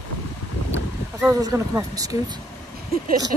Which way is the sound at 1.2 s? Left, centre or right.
Centre.